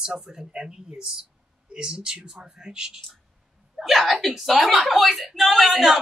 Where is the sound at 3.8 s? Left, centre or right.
Centre.